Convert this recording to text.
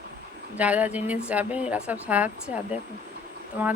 যা যা জিনিস যাবে এরা সব সাজাচ্ছে। আর দেখো তোমার।